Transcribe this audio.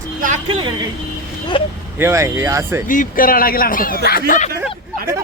हे बाय, हे असं आहे. बीप करावं लागेल.